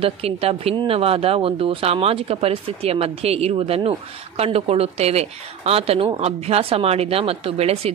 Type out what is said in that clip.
ಭಿನ್ನವಾದ ಒಂದು ಸಾಮಾಜಿಕ ಪರಿಸ್ಥಿತಿಯ ಮಧ್ಯೆ ಇರುವುದನ್ನು ಕಂಡುಕೊಳ್ಳುತ್ತೇವೆ. ಆತನು ಅಭ್ಯಾಸ ಮಾಡಿದ ಮತ್ತು ಬೆಳೆಸಿದ.